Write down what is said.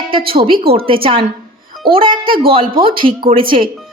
একটা ছবি করতে চান। ওরা একটা গল্পও ঠিক করেছে।